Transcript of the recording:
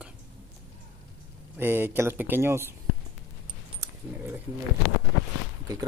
Que los pequeños, déjenme ver, déjenme ver. Okay, creo.